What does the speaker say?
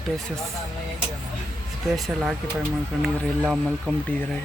ಸ್ಪೇಸಲ್ಲಿ occupy ಮಾಡ್ಕೊಂಡಿದ್ದಾರೆ, ಎಲ್ಲ ಮಲ್ಕೊಂಬಿಟ್ಟಿದ್ದಾರೆ.